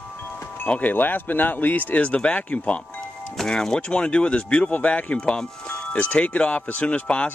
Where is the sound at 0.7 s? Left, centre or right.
Left.